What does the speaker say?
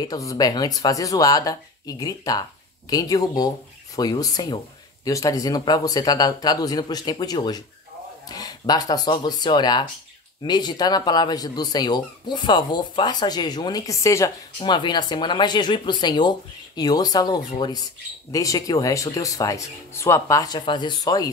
Os berrantes, fazer zoada e gritar. Quem derrubou foi o Senhor. Deus está dizendo para você, está traduzindo para os tempos de hoje. Basta só você orar, meditar na palavra do Senhor. Por favor, faça jejum, nem que seja uma vez na semana, mas jejue para o Senhor e ouça louvores. Deixe que o resto Deus faz. Sua parte é fazer só isso.